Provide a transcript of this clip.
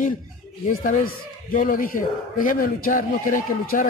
Y esta vez yo lo dije, déjenme luchar, no querían que luchara.